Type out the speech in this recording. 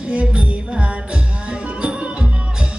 เทพีบ้านไทย